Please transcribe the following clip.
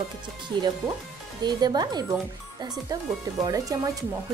କିଛି କ୍ଷୀରକୁ ଦେଇଦେବା ଏବଂ ତା ସହିତ ଗୋଟେ ବଡ଼ ଚାମଚ ମହୁ।